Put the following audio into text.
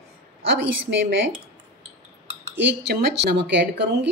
अब इसमें मैं 1 चम्मच नमक ऐड करूंगी।